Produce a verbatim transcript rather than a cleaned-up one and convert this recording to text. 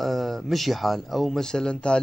مشي حال، أو مثلا.